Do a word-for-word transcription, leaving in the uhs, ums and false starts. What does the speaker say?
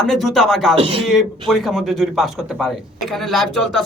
আপনি জুতা আমার গাল যদি এই পরীক্ষার মধ্যে যদি পাস করতে পারে। এখানে লাইভ চলতা।